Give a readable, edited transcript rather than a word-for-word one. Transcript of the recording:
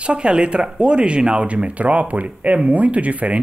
Só que a letra original de Metrópole é muito diferente.